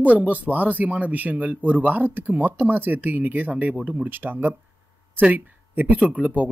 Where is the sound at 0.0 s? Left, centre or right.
Right.